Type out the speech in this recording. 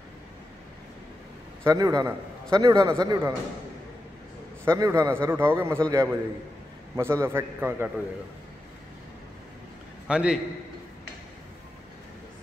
Sir नहीं उठाना, sir नहीं उठाना, सर नहीं उठाना, सर नहीं उठाना। सर उठाओगे मसल गायब हो जाएगी, मसल इफेक्ट कहाँ कट हो जाएगा। हाँ जी।